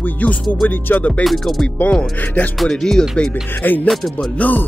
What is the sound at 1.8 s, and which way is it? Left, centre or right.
Music, left.